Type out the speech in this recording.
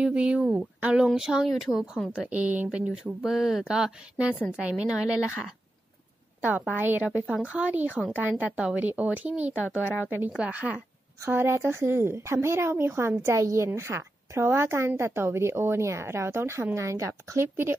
วิวเอาลงช่อง YouTube ของตัวเองเป็นยูทูบเบอร์ก็น่าสนใจไม่น้อยเลยล่ะค่ะ ต่อไปเราไปฟังข้อดีของการตัดต่อวิดีโอที่มีต่อตัวเรากันดีกว่าค่ะ ข้อแรกก็คือทำให้เรามีความใจเย็นค่ะ เพราะว่าการตัดต่อวิดีโอเนี่ยเราต้องทำงานกับคลิปวิดี